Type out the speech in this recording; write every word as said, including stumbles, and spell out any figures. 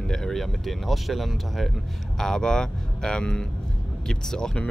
In der Area mit den Ausstellern unterhalten, aber ähm, gibt es auch eine